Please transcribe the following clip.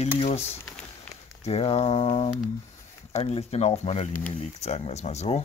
Helius, der eigentlich genau auf meiner Linie liegt, sagen wir es mal so.